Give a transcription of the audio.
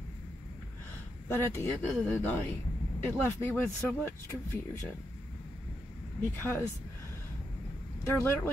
But at the end of the night, it left me with so much confusion because they're literally